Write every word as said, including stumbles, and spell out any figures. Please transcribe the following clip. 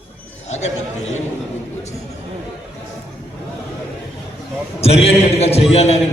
ఆగండి, జరిగేటట్టుగా చెయ్యాలని.